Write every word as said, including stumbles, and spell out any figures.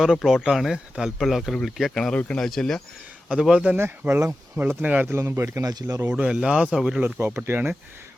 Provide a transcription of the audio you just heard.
പ്ലോട്ടാണ്. താല്പര്യമുള്ള ആൾക്കാർ വിളിക്കുക. കിണർ വെക്കേണ്ട ആവശ്യമില്ല. അതുപോലെ തന്നെ വെള്ളം വെള്ളത്തിന്റെ കാര്യത്തിലൊന്നും പേടിക്കേണ്ട ആവശ്യമില്ല. റോഡും എല്ലാ സൗകര്യമുള്ള ഒരു പ്രോപ്പർട്ടിയാണ്.